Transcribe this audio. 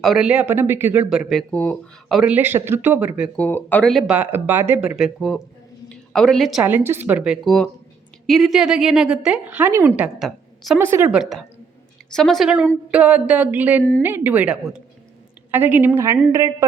ಅವರಲ್ಲೇ ಅಪನಂಬಿಕೆಗಳು ಬರಬೇಕು, ಅವರಲ್ಲೇ ಶತ್ರುತ್ವ ಬರಬೇಕು, ಅವರಲ್ಲೇ ಬಾಧೆ ಬರಬೇಕು, ಅವರಲ್ಲೇ ಚಾಲೆಂಜಸ್ ಬರಬೇಕು. ಈ ರೀತಿ ಆದಾಗ ಏನಾಗುತ್ತೆ? ಹಾನಿ ಉಂಟಾಗ್ತವೆ, ಸಮಸ್ಯೆಗಳು ಬರ್ತವೆ. ಸಮಸ್ಯೆಗಳು ಉಂಟಾದಾಗಲೇ ಡಿವೈಡ್ ಆಗೋದು. ಹಾಗಾಗಿ ನಿಮ್ಗೆ 100.